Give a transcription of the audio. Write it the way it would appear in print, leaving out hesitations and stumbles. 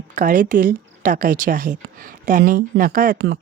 काळे तीळ टाकायचे आहेत. त्याने नकारात्मक.